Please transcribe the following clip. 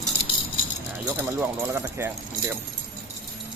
ยกให้มันร่วงลงแล้วก็ตะแคงเหมือนเดิม